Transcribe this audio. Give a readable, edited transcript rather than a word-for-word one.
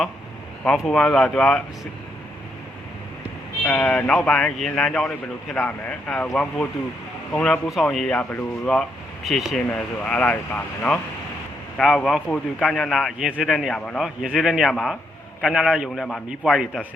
141ဆိုတာသူကအဲနောက်ပိုင်းယာဉ်လမ်းကြောင်းတွေဘယ်လိုဖြစ်လာမယ်အဲ142ကုန်းလမ်းပို့ဆောင်ရေးကဘယ်လိုတော့ဖြည့်ရှင်းမယ်ဆိုတာအဲ့ဒါတွေပါမယ်နော်ဒါ142ကညနယာဉ်စစ်တဲ့နေရာပေါ့နော်။ယာဉ်စစ်တဲ့နေရာမှာကညနရုံထဲမှာမီးပွိုင့်တွေတပ်ဆ